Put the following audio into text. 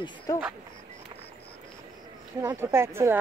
Visto? C'è un altro pezzo là.